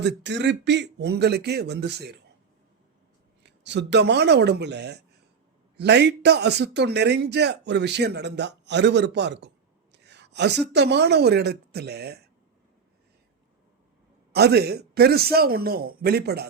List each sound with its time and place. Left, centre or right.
0.0 s a man's voice: right
3.4 s a man's voice: right
9.9 s a sound: right
10.7 s a man's voice: right
14.3 s a man's voice: right